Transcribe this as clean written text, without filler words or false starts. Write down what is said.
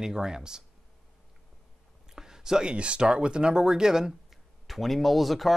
Grams. So again, you start with the number we're given, 20 moles of